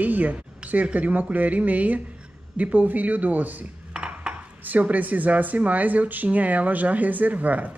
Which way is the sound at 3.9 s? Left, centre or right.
Right.